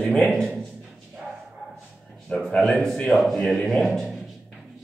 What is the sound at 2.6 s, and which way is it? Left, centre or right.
A man's voice, centre.